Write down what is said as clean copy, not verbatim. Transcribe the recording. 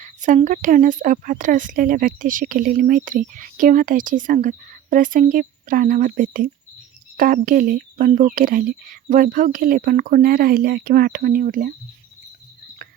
संगत ठेवण्यास अपात्र असलेल्या व्यक्तीशी केलेली मैत्री किंवा त्याची संगत प्रसंगी प्राणावर बेतते. काप गेले पण भोके राहिले. वैभव गेले पण खुणा राहिल्या किंवा आठवणी उरल्या.